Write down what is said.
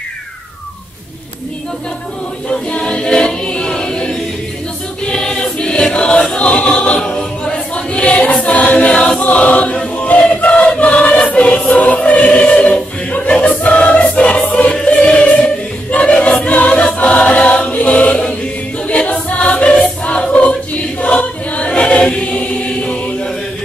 Lindo capullo de Alelí, si tú supieras mi dolor, correspondieras a mi amor y calmaras mi sufrir, porque tú sabes que sin ti la vida es nada para mí. Tú bien lo sabes, capullito de Alelí.